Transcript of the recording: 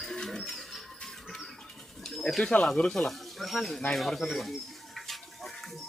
এ তুই চালা, জোরে চালা। নাই, ঘরে চালা।